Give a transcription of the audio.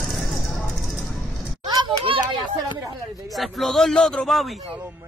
Se explotó el otro, papi.